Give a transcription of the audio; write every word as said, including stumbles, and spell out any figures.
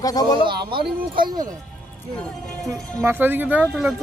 কথা বলো, আমারই মুখ আসবে না। মাছটা দিকে দাও তাহলে।